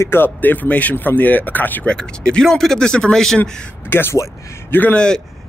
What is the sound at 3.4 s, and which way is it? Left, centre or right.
Speech, left.